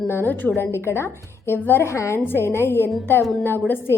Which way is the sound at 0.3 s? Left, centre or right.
Left.